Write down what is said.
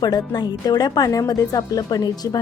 पडत नाही, तेवढ्या पाण्यामध्येच आपलं पनीरची भाजी.